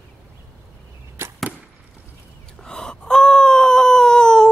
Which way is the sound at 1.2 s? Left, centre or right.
Right.